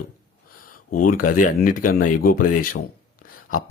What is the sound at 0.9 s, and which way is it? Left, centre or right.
Speech, left.